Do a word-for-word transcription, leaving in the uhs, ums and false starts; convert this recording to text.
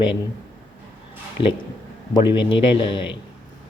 เวณ เหล็กบริเวณนี้ได้เลย